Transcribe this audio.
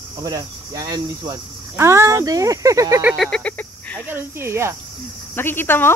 Over there. Yeah, and this one. Ah, there. Yeah. I can see, yeah. Nakikita mo?